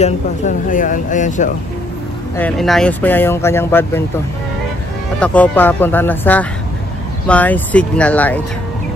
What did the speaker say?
Ayan pa, sana, ayan, ayan siya oh. Ayan, inayos pa niya yung kanyang badminton. At ako papunta na sa my signal light.